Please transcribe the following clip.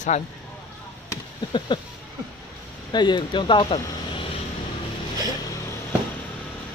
餐，那也中昼顿。